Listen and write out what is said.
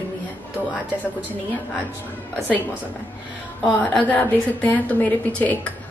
है, तो आज ऐसा कुछ नहीं है, आज सही मौसम है। और अगर आप देख सकते हैं तो मेरे पीछे एक